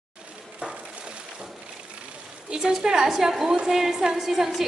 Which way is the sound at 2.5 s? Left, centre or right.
Centre.